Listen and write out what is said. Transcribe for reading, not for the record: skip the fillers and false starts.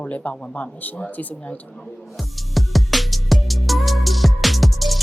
တို့လည်းပါဝင်ပါမယ်ရှင်ကျေးဇူးများတင်ပါတယ်။